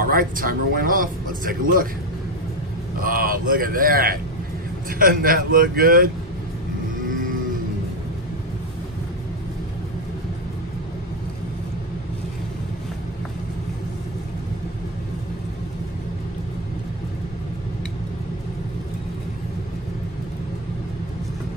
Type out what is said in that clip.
All right, the timer went off. Let's take a look. Oh, look at that. Doesn't that look good?